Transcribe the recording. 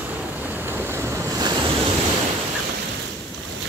(no speech)